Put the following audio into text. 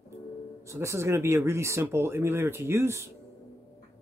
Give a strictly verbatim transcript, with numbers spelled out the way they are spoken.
So this is gonna be a really simple emulator to use.